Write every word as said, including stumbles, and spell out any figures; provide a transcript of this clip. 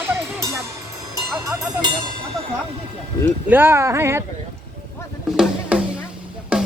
เอาเอาเอาเอาตัวสองที่เสีย เหลือให้แฮท